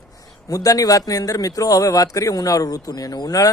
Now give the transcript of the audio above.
મુદ્દાની વાતની અંદર મિત્રો, હવે વાત કરીએ ઉનાળુ ઋતુની અને ઉનાળા.